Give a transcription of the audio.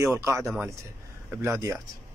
والقاعدة مالتها بلاديات.